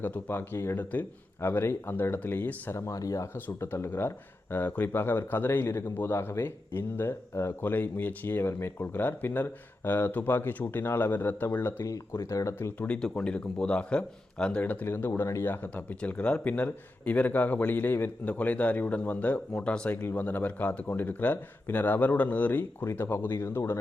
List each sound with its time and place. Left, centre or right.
0.0 s speech: left
2.8 s speech: left
3.3 s speech: left
12.5 s speech: left
12.9 s a man's voice: centre; by 23.8 s left